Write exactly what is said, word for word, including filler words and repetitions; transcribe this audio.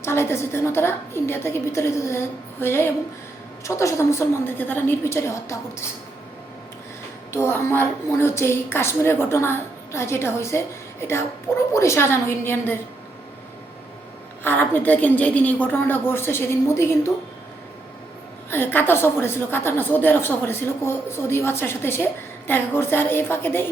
চালাইতেছে, যেন তারা ইন্ডিয়া থেকে বিতাড়িত হয়ে যায় এবং শত শত মুসলমানদেরকে তারা নির্বিচারে হত্যা করতেছে। তো আমার মনে হচ্ছে এই কাশ্মীরের ঘটনাটা যেটা হয়েছে এটা পুরোপুরি সাজানো ইন্ডিয়ানদের। আর আপনি দেখেন যেদিন এই ঘটনাটা ঘটছে সেদিন মোদি কিন্তু কাতার সফরে ছিল, কাতার না সৌদি আরব সফরে ছিল, সৌদি বাদশার সাথে সে দেখা করছে। আর এই ফাঁকে দিয়ে।